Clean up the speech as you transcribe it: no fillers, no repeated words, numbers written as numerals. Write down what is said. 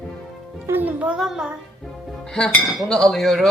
Anne bana mı? Heh, bunu alıyorum.